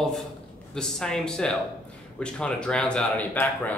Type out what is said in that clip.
Of the same cell, which kind of drowns out any background.